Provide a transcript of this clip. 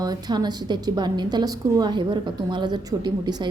छान अशी त्याची बांधणी, त्याला स्क्रू आहे बरं का. तुम्हाला जर छोटी मोठी साईज.